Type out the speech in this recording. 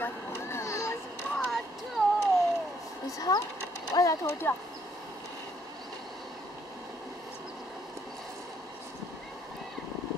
It's hot? 我来脱掉。